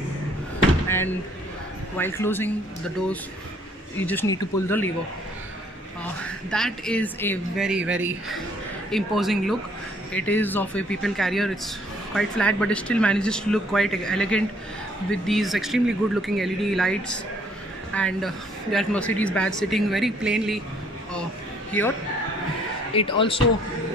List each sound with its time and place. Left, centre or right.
0.8 s speech: centre
4.0 s speech: centre
6.2 s speech: centre
22.9 s speech: centre